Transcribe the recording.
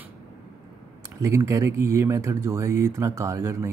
लेकिन कह रहे कि ये मेथड जो है ये इतना कारगर नहीं।